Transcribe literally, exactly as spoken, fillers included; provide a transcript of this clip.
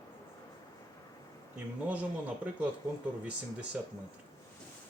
І множимо, наприклад, контур вісімдесят метрів.